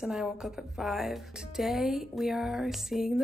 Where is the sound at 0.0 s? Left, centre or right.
Centre.